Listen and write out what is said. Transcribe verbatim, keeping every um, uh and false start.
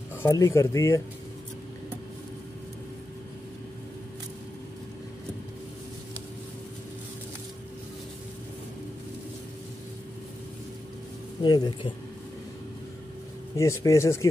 खाली कर दी है। ये देखें, ये स्पेस इसकी।